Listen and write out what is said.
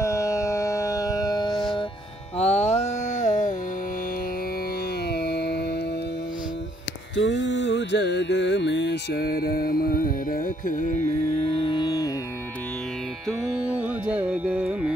आ तू जग में शर्म रख मेरे, तू जग में।